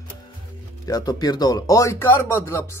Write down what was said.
Ja to pierdolę. O, i karma dla psa.